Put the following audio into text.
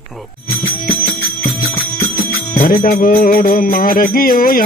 अरे डगोड़ मार गियो।